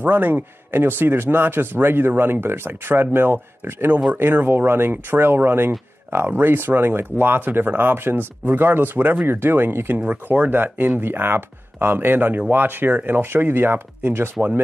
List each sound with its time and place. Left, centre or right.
0.0 s speech: right